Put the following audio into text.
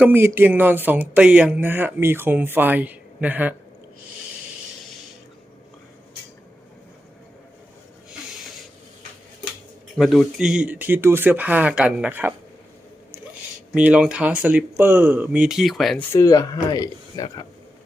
ก็มีเตียงนอน2เตียงนะฮะ มีโคมไฟนะฮะ มาดูที่ตู้เสื้อผ้ากันนะครับ มีรองเท้าสลิปเปอร์ มีที่แขวนเสื้อให้นะครับ